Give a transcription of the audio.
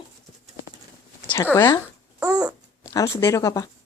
잘 거야? 알았어, 내려가 봐.